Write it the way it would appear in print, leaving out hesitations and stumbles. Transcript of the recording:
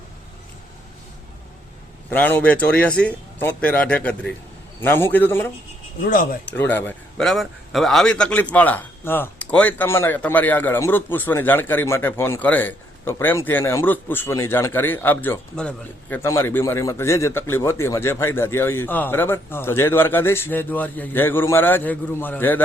93284 73831. નામ શું કીધું તમારું? રૂડાભાઈ. રૂડાભાઈ, બરાબર. હવે આવી તકલીફ વાળા કોઈ તમારી આગળ અમૃત પુષ્પની જાણકારી માટે ફોન કરે તો પ્રેમથી એને અમૃત પુષ્પની જાણકારી આપજો. બરાબર. કે તમારી બીમારીમાં તો જે જે તકલીફ હતી એમાં જે ફાયદા થયા હોય. બરાબર. તો જય દ્વારકાધીશ. જય દ્વારકા. જય ગુરુ મહારાજ. જય ગુરુ મહારાજ. જય.